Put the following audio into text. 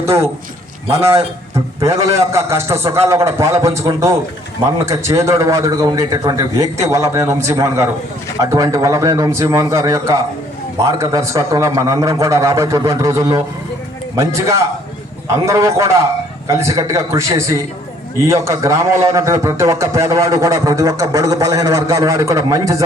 మన పేదల యొక్క కష్ట సుఖాల్లో కూడా పాలు పంచుకుంటూ మనకు చేదోడు వాదుడుగా ఉండేటటువంటి వ్యక్తి వల్లభనేని వంశీమోహన్ గారు. అటువంటి వల్లభనేని వంశీమోహన్ గారి యొక్క మార్గదర్శకత్వంలో మనందరం కూడా రాబోయేటటువంటి రోజుల్లో మంచిగా అందరూ కూడా కలిసికట్టుగా కృషి చేసి ఈ యొక్క గ్రామంలో ఉన్నటువంటి ప్రతి ఒక్క పేదవాడు కూడా, ప్రతి ఒక్క బడుగు బలహీన వర్గాల వారికి కూడా మంచి.